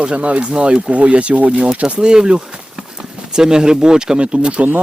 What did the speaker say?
Вже навіть знаю, кого я сьогодні ощасливлю цими грибочками, тому що